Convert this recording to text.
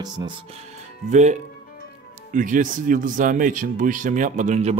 Ve ücretsiz yıldızname için bu işlemi yapmadan önce